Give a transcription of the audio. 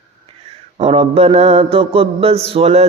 ربنا تقبل صلاة.